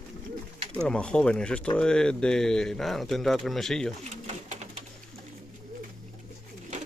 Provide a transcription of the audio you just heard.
Esto de los más jóvenes, esto es de... nada, no tendrá 3 mesillos.